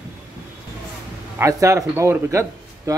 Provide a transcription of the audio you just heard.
عايز تعرف ال power بجد؟